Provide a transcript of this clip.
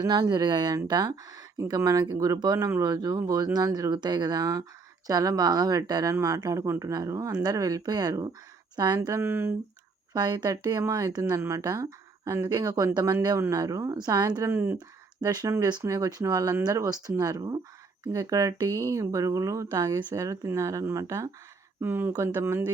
భోజనాలు జరిగాయంట. ఇంకా మనకి గురు పౌర్ణమి రోజు భోజనాలు జరుగుతాయి కదా, చాలా బాగా పెట్టారని మాట్లాడుకుంటున్నారు. అందరు వెళ్ళిపోయారు. సాయంత్రం 5:30 ఏమో అవుతుందన్నమాట. అందుకే ఇంకా కొంతమందే ఉన్నారు. సాయంత్రం దర్శనం చేసుకునే వచ్చిన వాళ్ళందరూ వస్తున్నారు. ఇంకా ఇక్కడ టీ బొరుగులు తాగేశారు, తిన్నారనమాట. కొంతమంది.